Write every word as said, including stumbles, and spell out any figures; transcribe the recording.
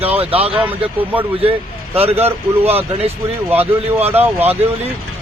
गाव आहे. दहा गाव म्हणजे कोंबड, उजे, तरघर, उलवा, गणेशपुरी, वाघिवलीवाडा, वाघिवली.